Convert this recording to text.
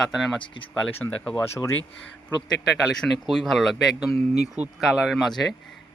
কাতানের মাঝে কিছু কালেকশন দেখাবো। আশা করি প্রত্যেকটা কালেকশনে খুবই ভালো লাগবে। একদম নিখুঁত কালারের মাঝে।